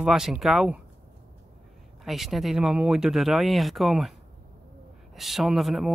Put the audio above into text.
Was in kou. Hij is net helemaal mooi door de rui heen gekomen. Zonde van het mooie.